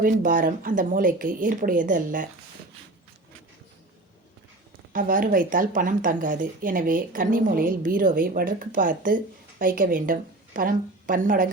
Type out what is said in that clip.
பாரம் அந்த மூலைக்கு ஏற்புடையது அல்ல. அவ்வாறு வைத்தால் பணம் தங்காது. எனவே கன்னி மூலையில் பீரோவை வடக்கு பார்த்து வைக்க வேண்டும். பணம் பன்மடங்கு.